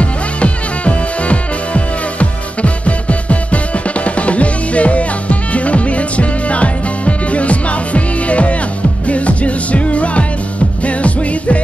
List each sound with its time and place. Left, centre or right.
0.0 s music: left